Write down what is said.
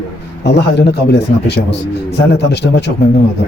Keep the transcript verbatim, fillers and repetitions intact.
Allah hayrını kabul etsin Apo Şehmus. Seninle tanıştığıma çok memnun oldum.